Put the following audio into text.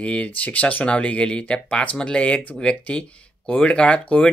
ही शिक्षा सुनावली गेली. त्या 5मधल्या एक व्यक्ती कोविड काळात कोविड.